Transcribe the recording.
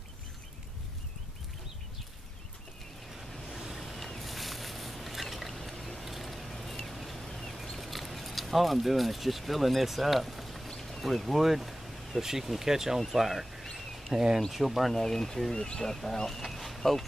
All I'm doing is just filling this up with wood so she can catch on fire, and she'll burn that interior stuff out.